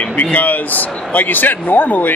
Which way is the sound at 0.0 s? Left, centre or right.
Left.